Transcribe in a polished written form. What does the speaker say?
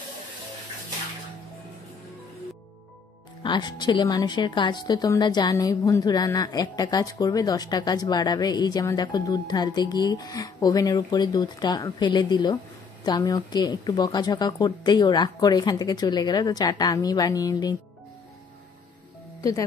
আর ছেলে মানুষের কাজ তো তোমরা জানোই বন্ধুরা, না একটা কাজ করবে 10টা কাজ বাড়াবে। এই যেমন দেখো দুধ ঢালতে গিয়ে ওভেনের উপরে দুধটা ফেলে দিল, তো আমি ওকে একটু বকাঝকা করতেই ও রাগ করে এখান থেকে চলে গেল। তো চাটা আমি বানিয়ে নিই। তো।